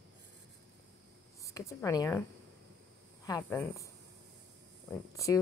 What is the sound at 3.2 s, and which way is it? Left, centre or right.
Speech, centre.